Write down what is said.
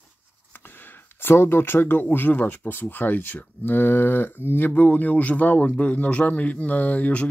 Co do czego używać, posłuchajcie. Nie używało nożami, jeżeli